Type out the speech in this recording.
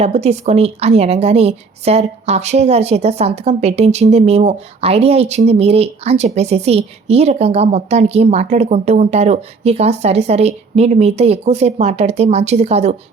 డబ్బు తీసుకొని అని అనగానే, సార్ అక్షయ్ గారి చేత సంతకం పెట్టించింది మేము, ఐడియా ఇచ్చింది మీరే అని చెప్పేసేసి ఈ రకంగా మొత్తానికి మాట్లాడుకుంటూ ఉంటారు. ఇక సరే సరే, నేను మీతో ఎక్కువసేపు మాట్లాడితే మంచిది కాదు.